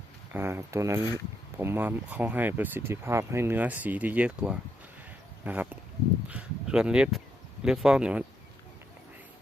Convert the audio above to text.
ตัวนั้นผมว่าเขาให้ประสิทธิภาพให้เนื้อสีที่เยอะกว่า นะครับ ส่วน Red Fox เนี่ยมัน